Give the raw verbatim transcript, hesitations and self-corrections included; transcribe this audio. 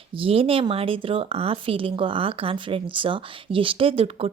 ಏನೇ ಮಾಡಿದರೂ ಆ ಫೀಲಿಂಗು, ಆ ಕಾನ್ಫಿಡೆನ್ಸು ಎಷ್ಟೇ ದುಡ್ಡು ಕೊಟ್ಟು.